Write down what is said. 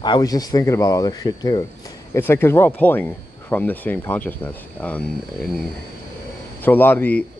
I was just thinking about all this shit too. It's like, because we're all pulling from the same consciousness. And so a lot of the